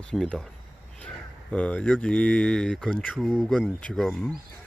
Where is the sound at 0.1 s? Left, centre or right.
Centre.